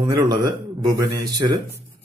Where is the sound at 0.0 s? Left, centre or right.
Centre.